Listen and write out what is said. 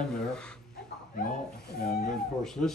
There, you know, and then of course this.